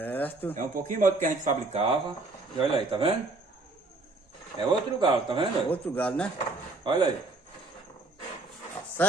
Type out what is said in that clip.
Certo. É um pouquinho mais do que a gente fabricava. E olha aí, tá vendo? É outro galo, tá vendo? Outro galo, né? Olha aí. Tá certo.